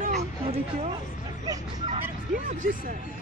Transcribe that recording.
No, jo. Vyjádři se.